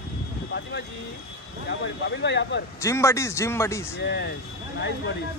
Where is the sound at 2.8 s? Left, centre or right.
Centre.